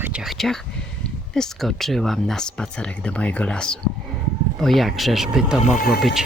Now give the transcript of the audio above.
Ciach, ciach, wyskoczyłam na spacerek do mojego lasu. Bo jakżeż by to mogło być?